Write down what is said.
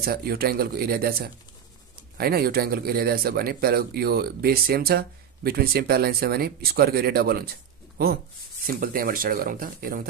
यो ट्रायङ्गलको area दिएको छ हैन, यो ट्रायङ्गलको area दिएको छ भने यो बेस सेम छ, between same parallel छ भने स्क्वायरको एरिया डबल हुन्छ हो। सिम्पल त्यहाँबाट स्टार्ट गरौँ त, हेरौँ त।